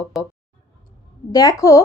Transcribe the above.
দেখো।